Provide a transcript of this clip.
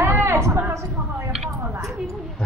哎，这个是好好要放了啦。